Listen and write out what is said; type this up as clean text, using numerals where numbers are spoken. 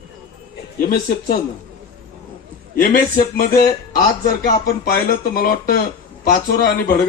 MSFचा ना, MSF मध्ये आज जर का आपण पाहिलं तर मला वाटतं पाचोरा आणि भडगाव.